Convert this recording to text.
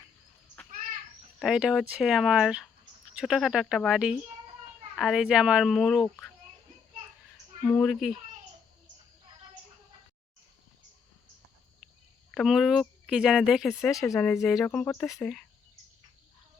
তো এটা হচ্ছে আমার ছোটোখাটো একটা বাড়ি। আর এই যে আমার মোরগ মুরগি, তো মুরগ কি জানে দেখেছে, সে জানে যে এইরকম করতেছে।